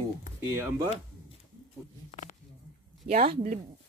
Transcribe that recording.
Amba. Yeah.